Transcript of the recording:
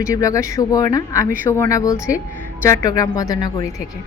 Beauty blogger Suborna. আমি সুবর্ণা বলছি চট্টগ্রাম বন্দরনগরী থেকে।